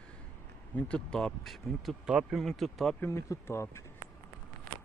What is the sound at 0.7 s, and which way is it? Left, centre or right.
Speech, centre.